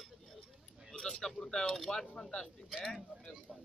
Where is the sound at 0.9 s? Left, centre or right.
Left.